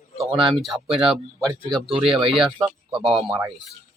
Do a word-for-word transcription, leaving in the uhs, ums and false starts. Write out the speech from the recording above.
তখন আমি ঝাঁপ মেরা বাড়ি থেকে দৌড়ে বাইরে আসলাম, কয় বাবা মারা গেছে।